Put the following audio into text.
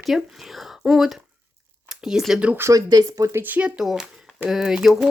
От. Якщо вдруг щось десь потече, то його.